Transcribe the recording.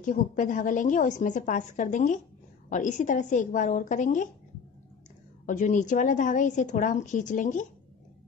कि हुक पे धागा लेंगे और इसमें से पास कर देंगे और इसी तरह से एक बार और करेंगे। और जो नीचे वाला धागा है इसे थोड़ा हम खींच लेंगे।